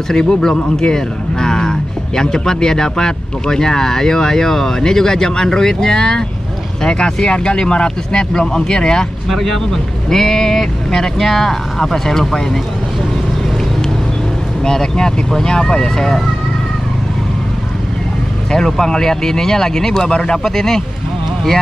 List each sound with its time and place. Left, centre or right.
0.1 s speech: centre
14.6 s speech: centre
18.5 s speech: centre